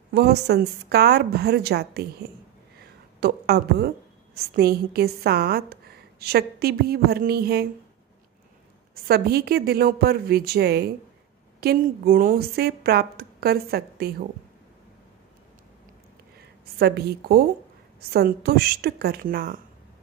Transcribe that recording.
वह संस्कार भर जाते हैं। तो अब स्नेह के साथ शक्ति भी भरनी है। सभी के दिलों पर विजय किन गुणों से प्राप्त कर सकते हो? सभी को संतुष्ट करना।